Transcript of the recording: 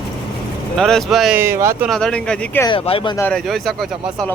Nareshbhai વાતુના દડીંગા GK છે ભાઈબંધ હારે, જોઈ શકો છો મસાલો.